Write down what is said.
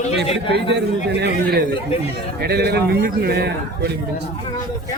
எப்படி போயிட்டே இருந்துச்சுனே ஒன்றும் தெரியாது. இடையில இடையில நின்றுட்டுனே கோழி முடிஞ்சு.